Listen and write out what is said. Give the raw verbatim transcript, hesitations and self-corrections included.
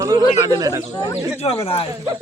কিচ্ছু হবে না।